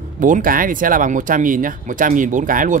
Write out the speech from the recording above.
4 cái thì sẽ là bằng 100.000 nhá, 100.000 4 cái luôn.